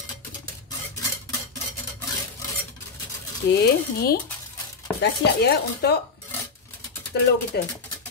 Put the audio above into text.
Okey, ni dah siap ya untuk telur kita.